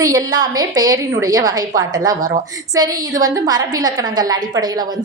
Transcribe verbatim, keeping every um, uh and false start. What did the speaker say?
எல்லாமே பெயரினுடைய வகைப்பாட்டில் வரும். சரி, இது வந்து மரபிலக்கணங்கள் அடிப்படையில் வந்து.